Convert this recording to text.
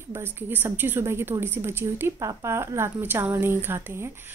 बस, क्योंकि सब्जी सुबह की थोड़ी सी बची हुई थी, पापा रात में चावल नहीं खाते हैं।